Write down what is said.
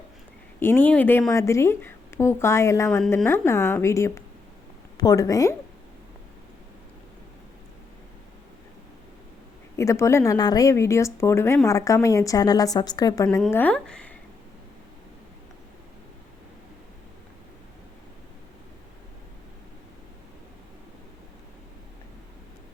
இனியும் இதே மாதிரி பூ காயெல்லாம் வந்துன்னா நான் வீடியோ போடுவேன். இதை போல் நான் நிறைய வீடியோஸ் போடுவேன். மறக்காமல் என் சேனலை சப்ஸ்கிரைப் பண்ணுங்கள்.